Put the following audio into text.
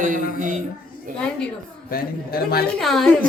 ഈ